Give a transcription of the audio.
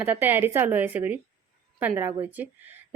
आता तयारी चालू आहे सगळी 15 ऑगस्टची.